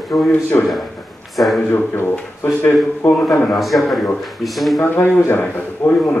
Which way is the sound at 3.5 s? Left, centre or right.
Centre.